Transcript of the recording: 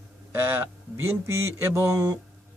BNP এবং